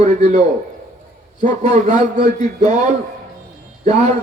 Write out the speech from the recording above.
করে দিল। সকল রাজনৈতিক দল যার।